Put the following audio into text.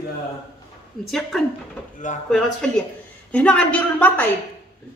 متيقن. وي غتحل ليا. هنا غنديروا الماء طايب.